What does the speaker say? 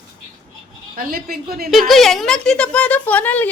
ಅಲ್ಲಿ ಪಿಂಕು ನೀನು. ಪಿಂಕು, ಹೆಂಗ್ ನಗ್ತಿತ್ತಪ್ಪ ಅದು ಫೋನಲ್ಲಿ?